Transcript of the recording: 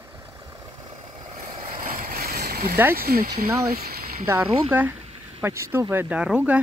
И дальше начиналась дорога, почтовая дорога.